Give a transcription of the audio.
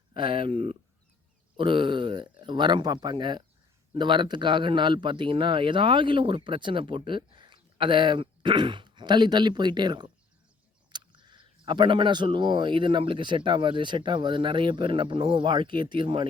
ஒரு வரம் பார்ப்பாங்க. இந்த வரத்துக்காக நாள் பார்த்திங்கன்னா ஏதாகிலும் ஒரு பிரச்சனை போட்டு அதை தள்ளி தள்ளி போயிட்டே இருக்கும். அப்போ நம்ம என்ன சொல்லுவோம், இது நம்மளுக்கு செட் ஆகாது, செட் ஆகாது. நிறைய பேர் என்ன பண்ணுவோம், வாழ்க்கையை தீர்மானிக்கும்.